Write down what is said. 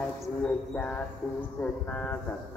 វាចាទីសេនាស